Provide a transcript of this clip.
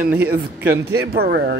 His contemporary.